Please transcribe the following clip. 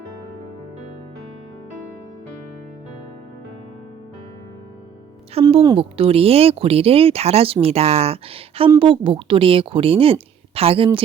한복 목도리에 고리를 달아줍니다. 한복 목도리의 고리는 박음질.